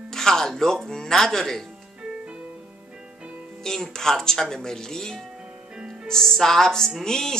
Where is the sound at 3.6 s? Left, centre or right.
Centre.